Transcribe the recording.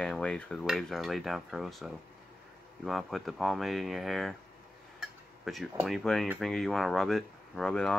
In waves, because waves are laid down curls. So you want to put the pomade in your hair, but when you put it in your finger, you want to rub it on.